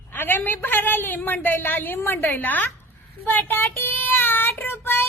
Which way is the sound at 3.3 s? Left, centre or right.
Left.